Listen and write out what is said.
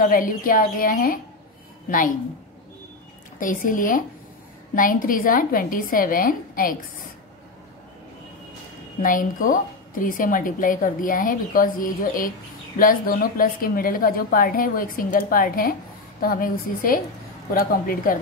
का वैल्यू क्या आ गया है? 9। तो इसीलिए 9 3 ज़ा 27x। 9 को 3 से मल्टीप्लाई कर दिया है because ये जो एक प्लस दोनों प्लस के मिडल का जो पार्ट है वो एक सिंगल पार्ट है, तो हमें उसी से पूरा कंप्लीट करना।